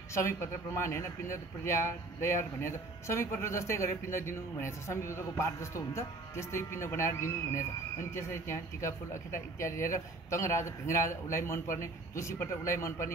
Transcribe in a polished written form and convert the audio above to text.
समीपत्र प्रमाण होइन पिण्ड प्रजा दयार भनेको छ। समीपत्र जस्तै गरेर पिण्ड दिनु भनेको छ। समीपत्रको पात जस्तो हुन्छ त्यस्तै पिण्ड बनाएर दिनु भनेको छ। अनि त्यसरी त्यहाँ टिका फुल अखेटा इत्यादि लिएर तङ्गराज भिङराज उसलाई मनपर्ने, तुलसीपत्र उसलाई मनपर्ने।